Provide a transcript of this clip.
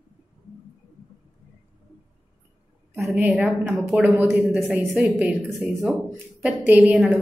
பாருங்கள், எறா நம்ம போடும் போது இருந்த சைஸும் இப்போ இருக்க சைஸும். இப்போ தேவையான அளவு.